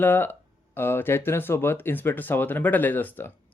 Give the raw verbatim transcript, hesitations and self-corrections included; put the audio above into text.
चैतन्यसोबत inspector सावंतांना भेटायला जायचं असतं.